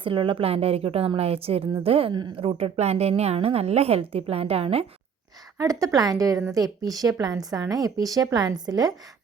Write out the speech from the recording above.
ുള്ള plant ആയിരിക്കും കേട്ടോ നമ്മൾ അയച്ചു തരുന്നത്. റൂട്ടഡ് പ്ലാന്റ് തന്നെയാണ്, നല്ല ഹെൽത്തി പ്ലാന്റ് ആണ്. അടുത്ത പ്ലാന്റ് വരുന്നത് എപ്പീഷ്യ പ്ലാന്റ്സ് ആണ്. എപ്പീഷ്യ പ്ലാന്റ്സിൽ